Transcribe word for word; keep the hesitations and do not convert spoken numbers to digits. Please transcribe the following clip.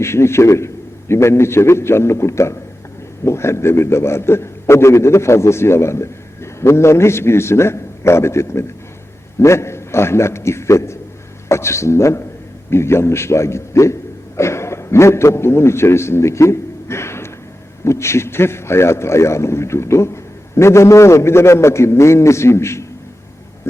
İşini çevir, dümenini çevir, canını kurtar. Bu her devirde vardı. O devirde de fazlasıyla vardı. Bunların hiçbirisine rağbet etmedi. Ne ahlak, iffet açısından bir yanlışlığa gitti, ne toplumun içerisindeki bu çirkef hayatı ayağını uydurdu, ne de ne olur bir de ben bakayım neyin nesiymiş.